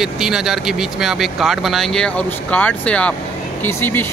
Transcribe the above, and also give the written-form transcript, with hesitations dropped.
3000 के बीच में आप एक कार्ड बनाएंगे और उस कार्ड से आप किसी भी।